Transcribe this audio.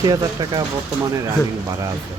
80,000 টাকা বর্তমানে রানিং ভাড়া আছে।